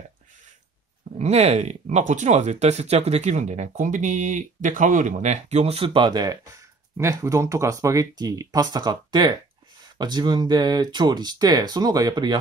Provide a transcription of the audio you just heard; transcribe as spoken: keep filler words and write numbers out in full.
ねえ、まあこっちの方が絶対節約できるんでね、コンビニで買うよりもね、業務スーパーでね、うどんとかスパゲッティ、パスタ買って、まあ、自分で調理して、その方がやっぱり安